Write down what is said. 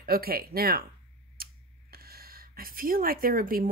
Okay, now, I feel like there would be